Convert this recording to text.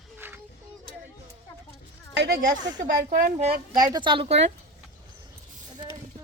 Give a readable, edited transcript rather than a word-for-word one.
গাড়িটা গ্যাসটা একটু বাইর করেন ভাইয়া, গাড়িটা চালু করেন।